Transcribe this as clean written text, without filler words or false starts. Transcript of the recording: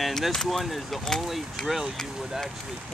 And this one is the only drill you would actually